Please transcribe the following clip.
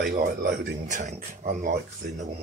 Daylight loading tank, unlike the normal.